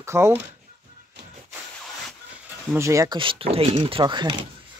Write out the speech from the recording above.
Może jakoś tutaj im trochę.